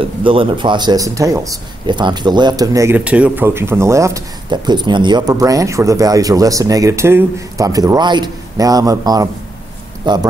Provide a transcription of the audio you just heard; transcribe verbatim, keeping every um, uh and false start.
The limit process entails. If I'm to the left of negative two, approaching from the left, that puts me on the upper branch where the values are less than negative two. If I'm to the right, now I'm on a, a